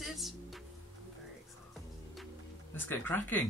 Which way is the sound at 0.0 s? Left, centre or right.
Centre.